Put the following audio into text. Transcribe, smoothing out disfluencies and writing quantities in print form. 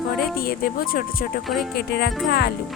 পরে দিয়ে দেব ছোট ছোট করে কেটে রাখা আলু।